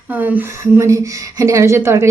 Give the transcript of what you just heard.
মানে ঢ্যাঁড়সের তরকারি।